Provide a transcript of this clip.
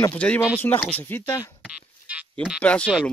Bueno, pues ya llevamos una Josefita y un pedazo de aluminio.